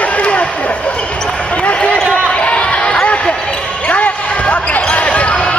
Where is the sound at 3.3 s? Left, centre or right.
Centre.